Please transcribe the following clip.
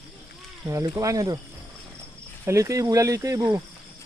Lalu ke mana tu? Lalu ikut ibu, lalu ikut ibu.